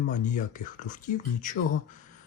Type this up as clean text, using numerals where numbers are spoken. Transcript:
Нема ніяких люфтів, нічого.